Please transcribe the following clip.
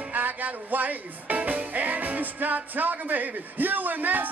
I got a wife. And if you start talking, baby, you will mess.